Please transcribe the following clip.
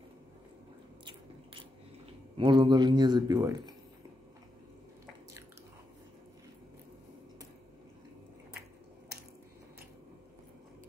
Можно даже не запивать.